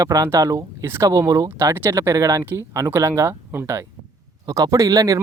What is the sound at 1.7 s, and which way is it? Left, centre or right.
Speech, right.